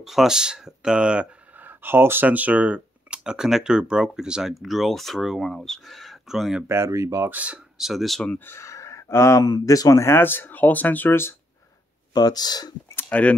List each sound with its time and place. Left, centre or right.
0.0 s speech: centre
1.6 s speech: right; by 6.6 s centre
6.7 s speech: right
7.2 s speech: centre
7.7 s speech: centre
8.5 s a sound: left
9.4 s speech: left
10.0 s speech: left
12.1 s speech: left
13.1 s speech: centre